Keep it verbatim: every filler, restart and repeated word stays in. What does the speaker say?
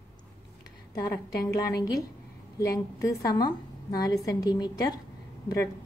Rectangle ആണെങ്കിൽ length സമം നാല് സെൻറ്റിമീറ്റർ, ബ്രെഡ്ത്ത്.